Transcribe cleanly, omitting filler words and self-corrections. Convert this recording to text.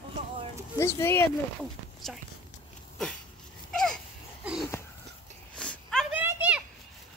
This video, oh, sorry. I have a good idea.